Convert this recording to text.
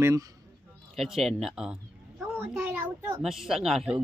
Min. Ka chenna o. Masanga lhu.